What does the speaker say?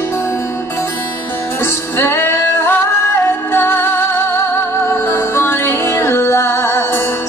As fair art thou, my bonny lass.